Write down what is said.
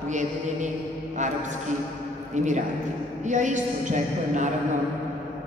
Ujedinjeni Arapski Emirati. I ja isto očekujem, naravno,